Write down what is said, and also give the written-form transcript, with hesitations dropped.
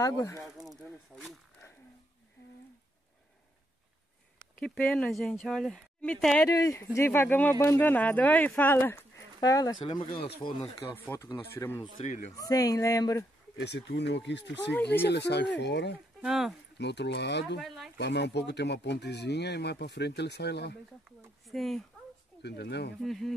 Água. Que pena, gente, olha. Cemitério de vagão abandonado. Oi, fala. Fala. Você lembra aquela foto que nós tiramos nos trilhos? Sim, lembro. Esse túnel aqui, se tu seguir, ele sai fora. Ah. No outro lado, lá mais um pouco tem uma pontezinha e mais pra frente ele sai lá. Sim. Tu entendeu? Uhum.